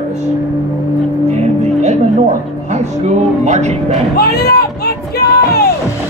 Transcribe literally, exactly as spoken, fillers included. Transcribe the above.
And the Edmond North High School Marching Band. Light it up! Let's go!